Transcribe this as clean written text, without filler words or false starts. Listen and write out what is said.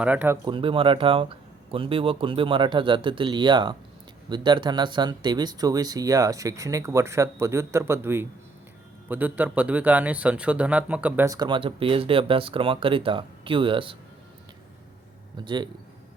मराठा, कुणबी मराठा, कुणबी व कुणबी मराठा जातीतील या विद्यार्थ्यांना सन 23-24 या शैक्षणिक वर्षात पदव्युत्तर पदवी, पदव्युत्तर पदविका आणि संशोधनात्मक अभ्यासक्रमाच्या PhD अभ्यासक्रमाकरिता QS म्हणजे.